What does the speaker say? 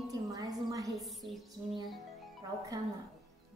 Mais uma receitinha para o canal.